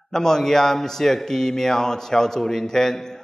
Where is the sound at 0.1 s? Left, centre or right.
Centre.